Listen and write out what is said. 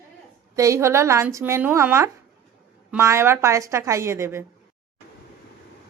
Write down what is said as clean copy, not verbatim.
তো এই হলো লাঞ্চ মেনু আমার। মা এবার পায়েসটা খাইয়ে দেবে।